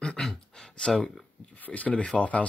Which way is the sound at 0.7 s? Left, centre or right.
Left.